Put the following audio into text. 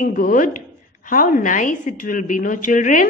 Good. How nice it will be, no children?